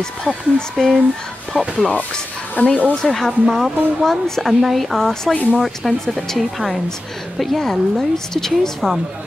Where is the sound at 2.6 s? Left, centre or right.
Left.